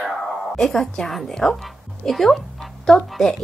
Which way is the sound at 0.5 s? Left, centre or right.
Centre.